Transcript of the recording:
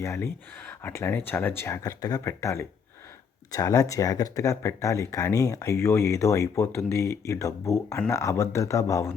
అట్లానే చాలా జాగ్రత్తగా పెట్టాలి. చాలా జాగ్రత్తగా పెట్టాలి. కానీ అయ్యో ఏదో అయిపోతుంది ఈ డబ్బు అన్న అభద్రతా భావం.